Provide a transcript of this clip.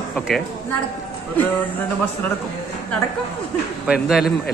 Okay. നടക്കും. ഒരു 2 മാസം നടക്കും. നടക്കും. അപ്പൊ എന്തായാലും.